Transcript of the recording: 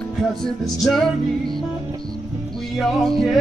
'Cause in this journey, we all get.